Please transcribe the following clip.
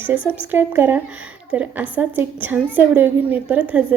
Subscribe करा. तर असाच एक छानसा व्हिडिओ घेऊन मी परत हजर.